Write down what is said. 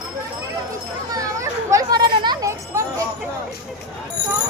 আমাকে ভূগোল পড়ানো না, নেক্সট বার দেখতে।